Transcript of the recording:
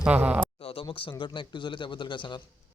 हां हां. आता मग संघटना ॲक्टिव्ह झाली, त्याबद्दल काय सांगाल?